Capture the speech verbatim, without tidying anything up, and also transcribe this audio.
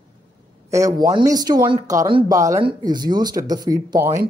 A one is to one current balun is used at the feed point.